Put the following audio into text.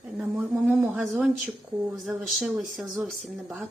На моєму газончику залишилося зовсім небагато.